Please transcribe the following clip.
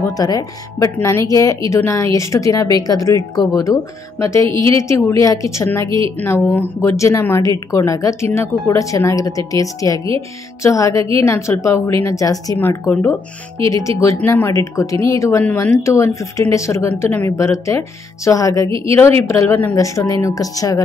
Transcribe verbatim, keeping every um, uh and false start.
ತಗೋತಾರೆ. ಬಟ್ ನನಗೆ ಇದನ್ನು ಎಷ್ಟು ದಿನ ಬೇಕಾದರೂ ಇಟ್ಕೋಬೋದು. ಮತ್ತು ಈ ರೀತಿ ಹುಳಿ ಹಾಕಿ ಚೆನ್ನಾಗಿ ನಾವು ಗೊಜ್ಜನ್ನ ಮಾಡಿ ಇಟ್ಕೊಂಡಾಗ ತಿನ್ನೋಕ್ಕೂ ಕೂಡ ಚೆನ್ನಾಗಿರುತ್ತೆ ಟೇಸ್ಟಿಯಾಗಿ. ಸೊ ಹಾಗಾಗಿ ನಾನು ಸ್ವಲ್ಪ ಹುಳಿನ ಜಾಸ್ತಿ ಮಾಡಿಕೊಂಡು ಈ ರೀತಿ ಗೊಜ್ಜನ್ನ ಮಾಡಿಟ್ಕೋತೀನಿ. ಇದು ಒಂದು ಮಂತು ಒಂದು ಫಿಫ್ಟೀನ್ ಡೇಸ್ವರೆಗಂತೂ ನಮಗೆ ಬರುತ್ತೆ. ಸೊ ಹಾಗಾಗಿ ಇರೋರಿಬ್ಬರಲ್ವ, ನಮ್ಗೆ ಅಷ್ಟೊಂದೇನು ಖರ್ಚಾಗಲ್ಲ.